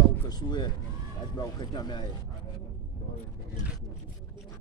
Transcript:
Kɛ Soo yɛ, kɛjɛ wɔ kɛ Jamɛ yɛ.